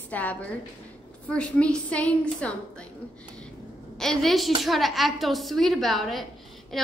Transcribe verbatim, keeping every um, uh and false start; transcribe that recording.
Stabber for me saying something. And then she tried to act all sweet about it. And